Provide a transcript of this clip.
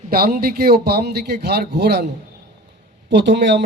ডান দিকে ও বাম দিকে ঘাড় ঘোরানো। প্রথমে আমরা।